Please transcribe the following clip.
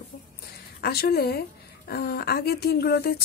আসলে আগের দিনগুলোতে।